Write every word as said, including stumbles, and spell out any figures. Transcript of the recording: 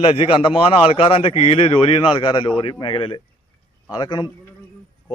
അല്ല, ഇജ്ജ് കണ്ടമാനം ആൾക്കാർ എന്റെ കീഴിൽ ജോലി ചെയ്യുന്ന ആൾക്കാരാ ലോറി മേഖലയിൽ. അതൊക്കെ.